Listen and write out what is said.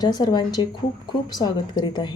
सर्वांचे खूप खूप स्वागत करीत आहे.